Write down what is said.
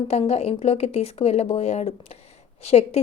బలవంతంగా ఇంట్లోకి తీసుకువెళ్ళబోయాడు. శక్తి.